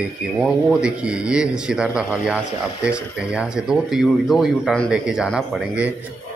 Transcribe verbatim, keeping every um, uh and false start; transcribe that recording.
देखिए वो वो देखिए ये है सिद्धार्थ हॉल। यहाँ से आप देख सकते हैं, यहाँ से दो तो यू दो यू टर्न लेके जाना पड़ेंगे।